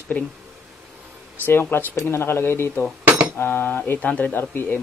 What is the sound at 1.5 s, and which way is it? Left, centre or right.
Speech, left.